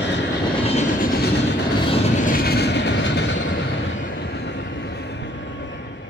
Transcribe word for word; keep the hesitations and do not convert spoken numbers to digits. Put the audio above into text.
(no speech)